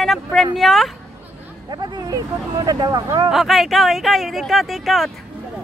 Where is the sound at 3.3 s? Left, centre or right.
Centre.